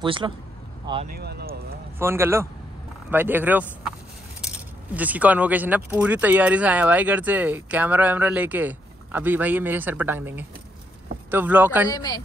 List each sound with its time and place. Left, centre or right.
0.0 s speech: centre
1.0 s speech: right
2.0 s speech: centre
11.9 s a man's voice: centre